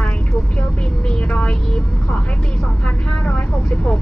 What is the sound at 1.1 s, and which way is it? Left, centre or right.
Speech, centre.